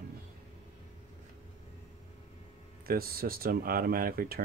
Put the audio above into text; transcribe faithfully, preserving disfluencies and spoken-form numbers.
This system automatically turns.